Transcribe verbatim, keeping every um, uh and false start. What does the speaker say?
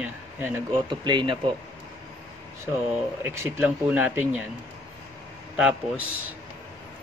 Yan, nag-autoplay na po. So, exit lang po natin yan. Tapos,